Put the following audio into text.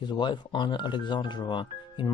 His wife Anna Alexandrova. In